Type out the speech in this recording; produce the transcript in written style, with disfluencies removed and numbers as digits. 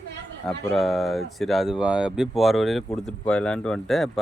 அப்புறம் சரி அது அப்படியே போகிற வழியில் கொடுத்துட்டு போயிடலான்ட்டு வந்துட்டேன்.